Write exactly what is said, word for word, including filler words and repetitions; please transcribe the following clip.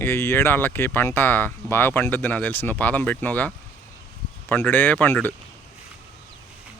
ఈ ఏడాళ్ళకి పంట బాగా పండుద్ది నాకు తెలిసి. నువ్వు పాదం పెట్టినావుగా, పండుడే పండుడు.